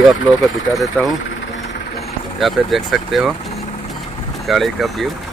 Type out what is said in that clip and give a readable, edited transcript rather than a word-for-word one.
आप लोगों को दिखा देता हूँ, यहाँ पे देख सकते हो गाड़ी का व्यू।